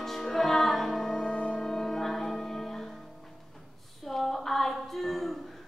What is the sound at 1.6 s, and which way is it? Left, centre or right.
Music, centre.